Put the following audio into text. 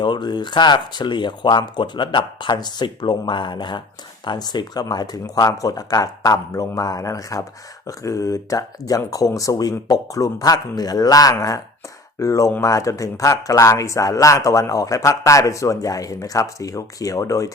หรือค่าเฉลี่ยความกดระดับ1,010ลงมานะฮะ1,010ก็หมายถึงความกดอากาศต่ำลงมานะครับ ก็คือจะยังคงสวิงปกคลุมภาคเหนือล่างนะฮะ ลงมาจนถึงภาคกลางอีสานล่างตะวันออกและภาคใต้เป็นส่วนใหญ่เห็นไหมครับ สีเขียวๆโดย